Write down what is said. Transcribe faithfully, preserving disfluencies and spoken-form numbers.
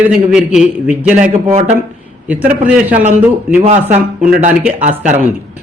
అదేవిధంగా వీరికి విద్య లేకపోవటం, ఇతర ప్రదేశాలందు నివాసం ఉండడానికి ఆస్కారం ఉంది.